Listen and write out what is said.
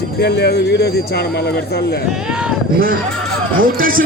Signal లేదు, video తెచ్చాడు, మళ్ళీ పెడతానులే. అవుట్.